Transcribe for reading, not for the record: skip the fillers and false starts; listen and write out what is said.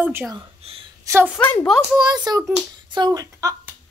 Jojo. So friend both of us so.